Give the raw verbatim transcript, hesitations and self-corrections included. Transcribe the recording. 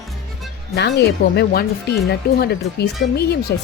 நாங்கள் எப்போவுமே one fifty இல்லைனா டூ ஹண்ட்ரட் ருபீஸ்க்கு மீடியம் சைஸ்.